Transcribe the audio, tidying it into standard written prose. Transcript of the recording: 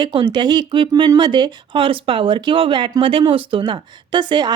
कोणत्याही इक्विपमेंटमध्ये horse power किंवा वॅटमध्ये मोजतो ना, तसे.